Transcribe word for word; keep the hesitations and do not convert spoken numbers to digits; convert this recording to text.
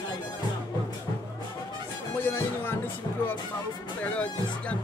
Siku moja na nyinyi waandishi mkiwa watu maarufu mtaelewa jinsi gani.